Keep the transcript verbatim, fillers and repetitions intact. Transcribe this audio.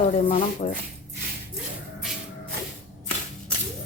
அதோடைய மணம் போயிடும்.